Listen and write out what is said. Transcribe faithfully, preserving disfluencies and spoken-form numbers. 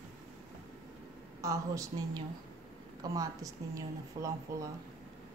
Ahos ninyo, kamatis ninyo na fulang-fula.